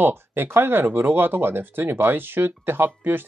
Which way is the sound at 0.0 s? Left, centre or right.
Right.